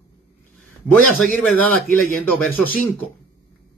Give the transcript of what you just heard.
Voy a seguir, ¿verdad?, aquí leyendo verso 5.